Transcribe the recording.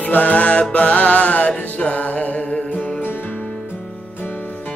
Fly by desire.